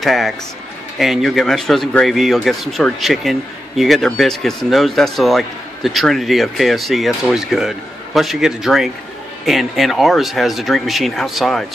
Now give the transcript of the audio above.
Tax, and you'll get mashed potatoes and gravy, you'll get some sort of chicken, you get their biscuits, and that's like the trinity of KFC. That's always good. Plus you get a drink, and ours has the drink machine outside.